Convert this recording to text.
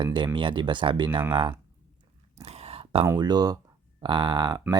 Pandemya, 'di ba sabi ng Pangulo,